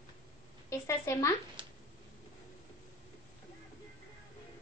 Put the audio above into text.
Esta sema.